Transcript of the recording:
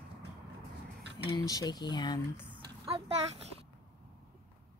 And shaky hands. I'm back.